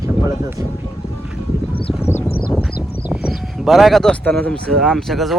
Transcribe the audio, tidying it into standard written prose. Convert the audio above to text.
पळतच. बरं आहे का दोस्तांना तुमचं? आमच्याकडचं.